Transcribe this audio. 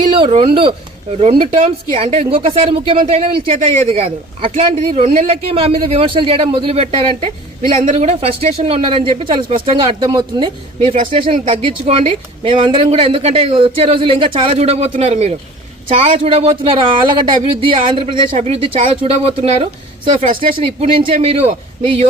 వీళ్ళు రెండు టర్మ్స్ కి అంటే ఇంకొకసారి ముఖ్యమంత్రి అయినా వీళ్ళు చేత అయ్యేది కాదు. అట్లాంటిది 2 నెలలకి మా మీద విమర్శలు చేయడం మొదలు పెట్టారంటే వీళ్ళందరూ కూడా ఫ్రస్ట్రేషన్ లో ఉన్నారని చెప్పి చాలా స్పష్టంగా అర్థమవుతుంది. మీ ఫ్రస్ట్రేషన్ తగ్గించుకోండి. మేమందరం కూడా, ఎందుకంటే వచ్చే రోజులు ఇంకా చాలా చూడబోతున్నారు, మీరు చాలా చూడబోతున్నారు. ఆళ్లగడ్డ అభివృద్ధి, ఆంధ్రప్రదేశ్ అభివృద్ధి చాలా చూడబోతున్నారు. సో ఫ్రస్ట్రేషన్ ఇప్పటి నుంచే మీరు మీ.